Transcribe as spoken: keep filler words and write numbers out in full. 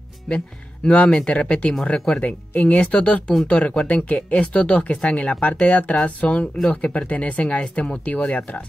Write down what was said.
¿Ven? Nuevamente repetimos, recuerden, en estos dos puntos, recuerden que estos dos que están en la parte de atrás son los que pertenecen a este motivo de atrás.